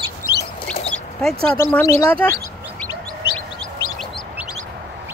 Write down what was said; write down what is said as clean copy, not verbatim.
Peb txog tau mommy los tso.